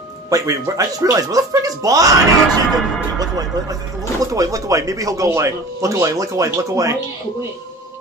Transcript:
Wait, wait, I just realized, where the frick is Bonnie, Chica? Okay, look away, look away, look away. Maybe he'll go away. Look away, look away, look away. Look away.